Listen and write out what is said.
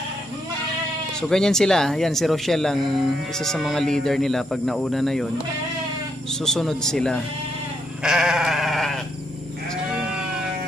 So ganyan sila. Yan si Rochelle ang isa sa mga leader nila. Pag nauna na yon, susunod sila. So, ayan.